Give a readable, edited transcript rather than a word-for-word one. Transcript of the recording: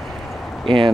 And